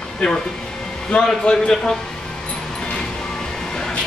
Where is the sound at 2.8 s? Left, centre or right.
Left.